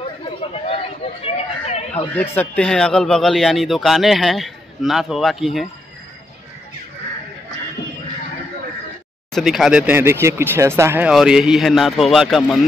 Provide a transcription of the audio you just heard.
आप देख सकते हैं अगल बगल यानी दुकानें हैं नाथ बाबा की हैं। से दिखा देते हैं, देखिए कुछ ऐसा है और यही है नाथ बाबा का मंदिर।